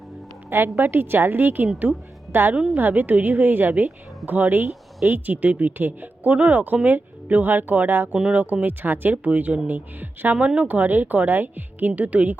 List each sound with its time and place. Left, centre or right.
0.5 s a woman's voice: right
8.1 s speech: centre
10.3 s speech: centre